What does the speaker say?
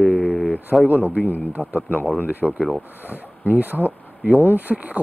最後の便だったっていうのもあるんでしょうけど、2、3、4席か。